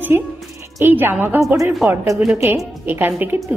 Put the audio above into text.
এই জামা কাপড়ের পর্দাগুলোকে এখান থেকে।